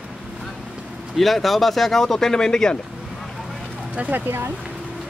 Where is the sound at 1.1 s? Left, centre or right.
Centre.